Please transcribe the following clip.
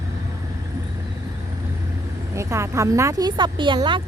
นี่ค่ะทำหน้าที่สับเปลี่ยนลาก